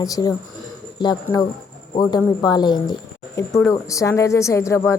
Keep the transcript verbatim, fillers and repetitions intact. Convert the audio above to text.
మ్యాచ్లో లక్నో ఓటమి పాలైంది. ఇప్పుడు సన్ రైజర్స్ హైదరాబాద్.